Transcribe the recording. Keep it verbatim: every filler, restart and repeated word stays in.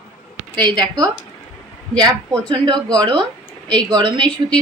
এই দেখো, যা প্রচণ্ড গরম, এই গরমে সুতি।